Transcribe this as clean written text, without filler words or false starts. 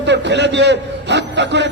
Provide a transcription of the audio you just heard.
ঠেলে দিয়ে হত্যা করে।